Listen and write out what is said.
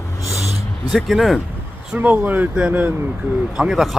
이 새끼는 술 먹을 때는 그 방에다.